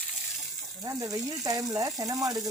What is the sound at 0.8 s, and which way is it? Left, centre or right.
Speech, right.